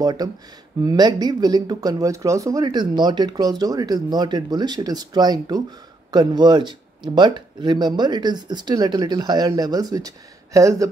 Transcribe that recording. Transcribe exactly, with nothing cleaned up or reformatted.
Bottom. M A C D willing to converge crossover. It is not yet crossed over. It is not yet bullish. It is trying to converge. But remember, it is still at a little higher levels, which has the